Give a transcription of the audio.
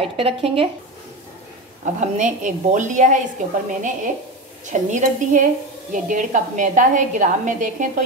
Side पे रखेंगे। अब हमने एक बोल लिया है, इसके ऊपर मैंने एक छलनी रख दी है। ये 1.5 कप मैदा है, ग्राम में देखें तो।